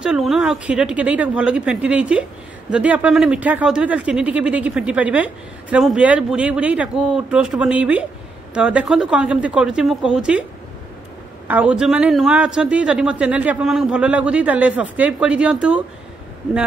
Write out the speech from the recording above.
ଲୁଣ ଆଉ କ୍ଷୀର ଟିକେ ଦେଇ ତାକୁ ଭଲକି ଫେଣ୍ଟି ଦେଇଛି। ଯଦି ଆପଣମାନେ ମିଠା ଖାଉଥିବେ, ତାହେଲେ ଚିନି ଟିକେ ବି ଦେଇକି ଫେଣ୍ଟି ପାରିବେ। ସେଟା ମୁଁ ବ୍ରେଡ଼୍ ବୁଡ଼େଇ ବୁଡ଼େଇ ତାକୁ ଟୋଷ୍ଟ ବନେଇବି। ତ ଦେଖନ୍ତୁ କ'ଣ କେମିତି କରୁଛି ମୁଁ କହୁଛି। ଆଉ ଯେଉଁମାନେ ନୂଆ ଅଛନ୍ତି, ଯଦି ମୋ ଚ୍ୟାନେଲଟି ଆପଣମାନଙ୍କୁ ଭଲ ଲାଗୁଛି, ତାହେଲେ ସବସ୍କ୍ରାଇବ୍ କରିଦିଅନ୍ତୁ।